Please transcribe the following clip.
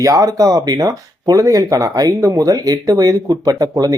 யாருக்காக அப்படின்னா குழந்தைகளுக்கான 5 முதல் 8 வயதுக்குட்பட்ட குழந்தைகள்.